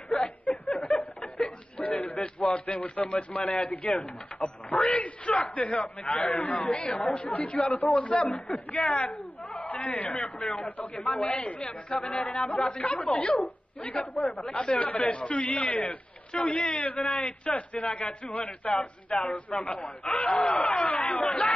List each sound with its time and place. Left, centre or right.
0.2 s a sound: left
0.7 s chuckle: left
1.4 s a sound: left
2.2 s speech: left
6.7 s a man's voice: left
7.0 s speech: left
9.6 s a sound: left
10.2 s speech: left
12.0 s a man's voice: left
12.4 s speech: left
14.5 s speech: left